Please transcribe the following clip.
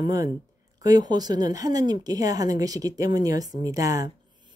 그의 호소는 하나님께 해야 하는 것이기 때문이었습니다.